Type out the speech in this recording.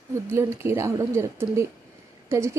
వృద్ధిలోనికి రావడం జరుగుతుంది.